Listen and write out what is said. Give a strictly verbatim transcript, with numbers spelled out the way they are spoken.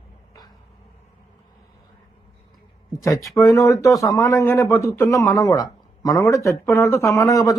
చచ్చిపోయిన వాళ్ళతో సమానంగానే బతుకుతున్నాం మనం కూడా. మనం కూడా చచ్చిపోయిన వాళ్ళతో సమానంగా బతుకు.